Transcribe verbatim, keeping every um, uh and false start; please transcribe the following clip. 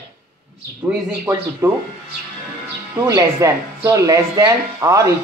two is equal to two, two less than, so less than or equal.